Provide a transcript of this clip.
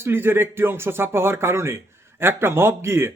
রিলিজের একটি অংশ ছাপা হওয়ার কারণে একটা মব গিয়ে।